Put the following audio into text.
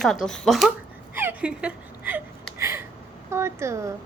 사줬어. 호두.